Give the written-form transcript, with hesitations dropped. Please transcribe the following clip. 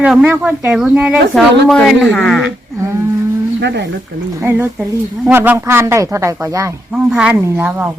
ดอกแม่เข้าใจว่าแม่ได้25,000 แล้วได้ลอตเตอรี่ ได้ลอตเตอรี่มั้ง งวดวังพานได้เท่าใดก็ยาย บางพันนี่แล้วเว้า